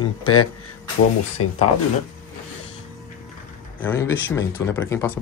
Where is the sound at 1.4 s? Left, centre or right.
Left.